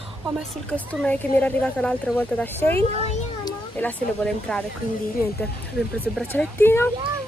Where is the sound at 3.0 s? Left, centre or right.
Left.